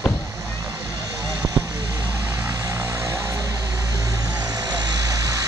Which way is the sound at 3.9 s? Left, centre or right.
Right.